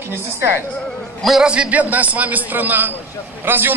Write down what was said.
Не стесняйтесь. Мы разве бедная с вами страна? Разве у